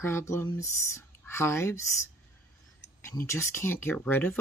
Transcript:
Problems, hives, and you just can't get rid of